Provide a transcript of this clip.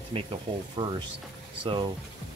to make the hole first. So.